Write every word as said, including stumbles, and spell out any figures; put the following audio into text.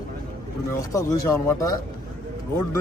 ఇప్పుడు మేము వస్తా చూసాం అనమాట రోడ్డు.